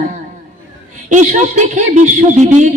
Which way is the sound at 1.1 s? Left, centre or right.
Right.